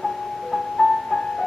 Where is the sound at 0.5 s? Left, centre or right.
Centre.